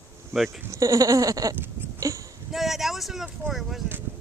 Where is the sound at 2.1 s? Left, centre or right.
Right.